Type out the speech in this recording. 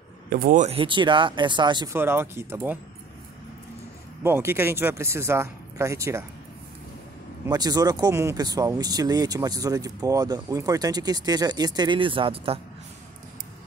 Eu vou retirar essa haste floral aqui, tá bom? Bom, o que que a gente vai precisar para retirar? Uma tesoura comum, pessoal, um estilete, uma tesoura de poda. O importante é que esteja esterilizado, tá?